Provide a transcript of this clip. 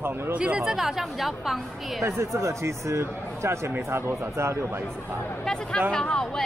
炒牛肉。其实这个好像比较方便，但是这个其实价钱没差多少，这要618。但是它调好味。